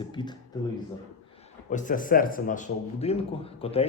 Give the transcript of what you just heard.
Під телевізор. Ось це серце нашого будинку, котель.